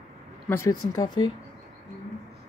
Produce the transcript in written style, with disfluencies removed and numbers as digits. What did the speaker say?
Meinst du jetzt einen Kaffee?